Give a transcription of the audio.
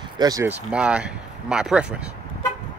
That's just my preference.